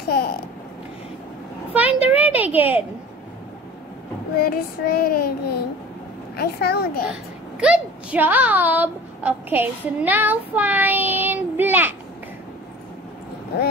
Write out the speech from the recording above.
Okay. Find the red again. Where is red again? I found it. Good job. Okay, so now find black.